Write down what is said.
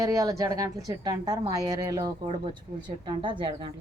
ఏరియాలో జడగంటల చెట్టు అంటారు, మా ఏరియాలో కోడిబొచ్చు పూల చెట్టు అంటారు, జడగంటల.